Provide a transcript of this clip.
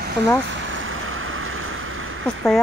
У нас постоянно.